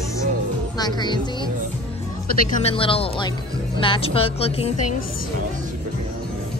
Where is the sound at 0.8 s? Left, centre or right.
Centre.